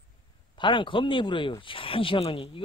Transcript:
바람 겁내 불어요. 시원시원하니.